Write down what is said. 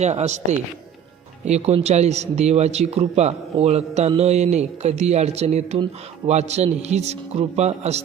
असते. 39. देवाची कृपा ओळखता न येणे. कधी अडचणीतून वाचणं हीच कृपा असते.